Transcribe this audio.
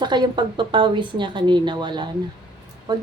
Saka yung pagpapawis niya kanina, wala na. Wag.